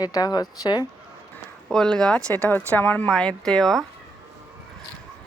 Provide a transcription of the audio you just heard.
এটা হচ্ছে ওল গাছ, এটা হচ্ছে আমার মায়ের দেওয়া।